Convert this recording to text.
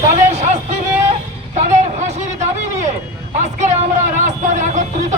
তাদের শাস্তি নিয়ে, তাদের ফাঁসির দাবি নিয়ে আজকে আমরা রাজপথে একত্রিত।